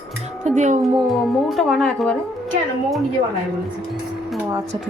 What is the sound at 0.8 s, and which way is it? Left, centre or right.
Speech, centre.